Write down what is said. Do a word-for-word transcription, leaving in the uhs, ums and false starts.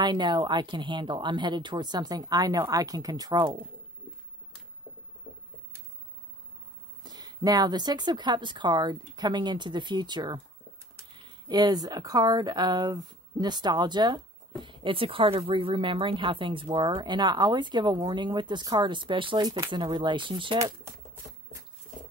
I know I can handle. I'm headed towards something I know I can control. Now, the Six of Cups card coming into the future is a card of nostalgia. It's a card of re-remembering how things were. And I always give a warning with this card, especially if it's in a relationship.